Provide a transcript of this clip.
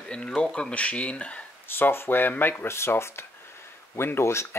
In local machine, software, Microsoft Windows.